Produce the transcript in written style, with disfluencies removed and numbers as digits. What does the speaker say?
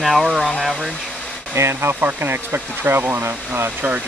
An hour on average. And how far can I expect to travel on a charge?